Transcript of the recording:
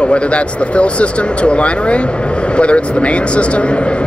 Whether that's the fill system to a line array, whether it's the main system,